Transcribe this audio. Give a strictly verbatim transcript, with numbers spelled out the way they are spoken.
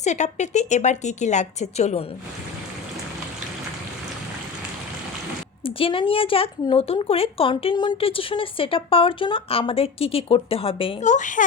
Set পেতে এবার কি কি লাগছে চলুন জেনে নেওয়া যাক। নতুন করে কন্টেন্ট মনিটাইজেশনের সেট পাওয়ার জন্য আমাদের কি কি করতে হবে। তো।